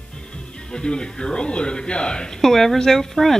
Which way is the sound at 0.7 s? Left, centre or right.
Centre.